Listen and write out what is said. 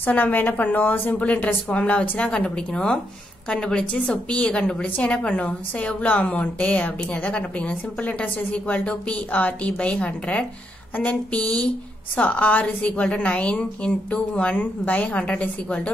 So நம்ம என்ன பண்ணோம்? Simple interest formula வச்சு தான் கண்டுபிடிக்கணும். கண்டுபிடிச்சி, ஸோ பி கண்டுபிடிச்சி என்ன பண்ணோம்? ஸோ எவ்வளோ அமௌண்ட்டு அப்படிங்கிறத கண்டுபிடிக்கணும். Simple interest is equal to PRT by 100 and then P, so R is equal to 9 into 1 by 100 is equal to.